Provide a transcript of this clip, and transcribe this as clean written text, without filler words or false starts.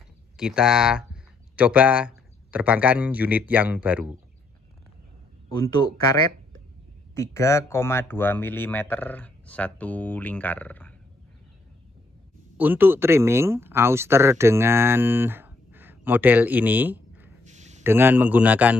Kita coba terbangkan unit yang baru. Untuk karet 3,2 mm satu lingkar. Untuk trimming Auster dengan model ini dengan menggunakan